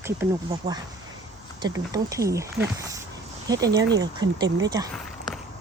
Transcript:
ที่ป้านกบอกว่า จะดูตรงที่เนี่ย เห็ดไอ้แนวนี่ก็ขึ้นเต็มเลยจ้ะ